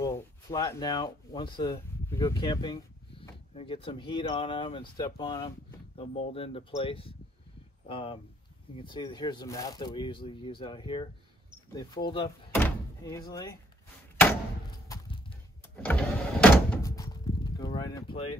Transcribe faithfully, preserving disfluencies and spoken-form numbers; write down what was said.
Will flatten out once the, we go camping and get some heat on them and step on them. They'll mold into place. Um, you can see that here's the mat that we usually use out here. They fold up easily, go right in place.